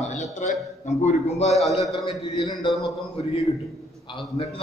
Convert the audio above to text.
അതിലെത്ര നമുക്ക് ഉരുക്കുമ്പോൾ അതിലെത്ര മെറ്റീരിയൽ ഉണ്ട് അത് മൊത്തം ഉരുകി കിട്ടും. എന്നിട്ട്.